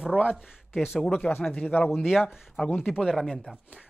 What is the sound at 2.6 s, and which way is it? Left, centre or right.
Speech, left.